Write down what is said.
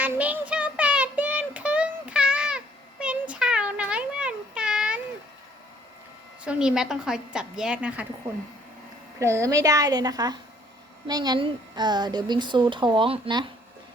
บิงชู8 เดือนครึ่งค่ะ เป็นชาวน้อยเหมือนกัน ช่วงนี้แม่ต้องคอยจับแยกนะคะทุกคน เผลอไม่ได้เลยนะคะ ไม่งั้นเดี๋ยวบิงซูท้องนะ